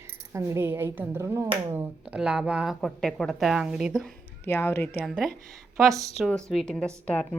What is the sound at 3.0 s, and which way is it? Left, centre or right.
Speech, centre.